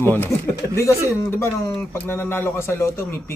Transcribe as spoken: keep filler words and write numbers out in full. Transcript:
Mo, no? Hindi kasi, di ba nung pag nananalo ka sa lotto, may.